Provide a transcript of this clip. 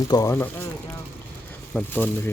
ก่อเนาะ เออ เจ้า มันต้นนะพี่